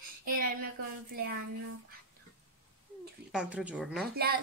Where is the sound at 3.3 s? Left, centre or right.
Centre.